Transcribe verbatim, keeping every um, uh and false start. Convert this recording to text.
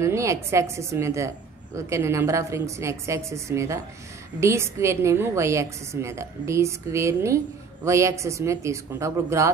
X axis మీద, ఓకేనా? Number of రింగ్స్ని X axis మీద, డి స్క్వేర్నేమో why axis మీద, డి స్క్వేర్ని why axis మీద తీసుకుంటాం. అప్పుడు గ్రాఫ్.